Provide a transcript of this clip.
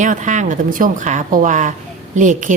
นวทางค่ะท่านผู้ชมค่ะ เพราะว่าเลขเคล็ด